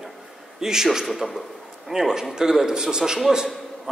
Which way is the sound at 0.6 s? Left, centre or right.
Centre.